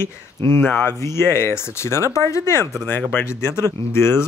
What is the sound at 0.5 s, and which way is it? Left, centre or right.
Speech, left.